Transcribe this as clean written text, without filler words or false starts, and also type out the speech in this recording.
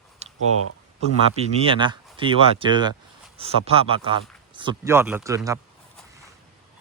ก็เพิ่งมาปีนี้อะนะที่ว่าเจอสภาพอากาศสุดยอดเหลือเกินครับ